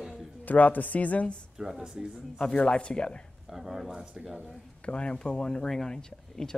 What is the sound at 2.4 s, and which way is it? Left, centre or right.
Speech, centre.